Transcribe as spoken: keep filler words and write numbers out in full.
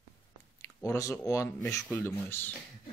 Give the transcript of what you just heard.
Orası o an meşguldü Moyes.